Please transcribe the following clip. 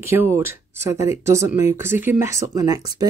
Secured so that it doesn't move, because if you mess up the next bit,